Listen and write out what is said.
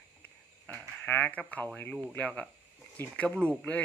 หากับข้าวให้ลูกแล้วก็กินกับลูกเลย